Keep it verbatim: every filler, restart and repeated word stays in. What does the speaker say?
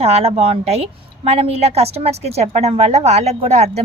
చాలా బాగుంటాయి. మనం ఇలా కస్టమర్స్కి చెప్పడం వల్ల వాళ్ళకు కూడా అర్థం.